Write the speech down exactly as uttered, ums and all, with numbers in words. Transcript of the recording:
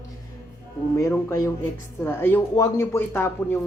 Kung meron kayong extra, ay, yung, huwag niyo po itapon yung